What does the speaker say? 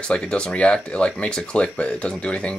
Like it doesn't react. It like makes a click, but it doesn't do anything.